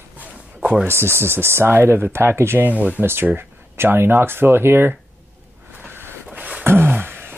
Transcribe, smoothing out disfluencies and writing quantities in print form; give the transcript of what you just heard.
Of course, this is the side of the packaging with Mr. Johnny Knoxville here.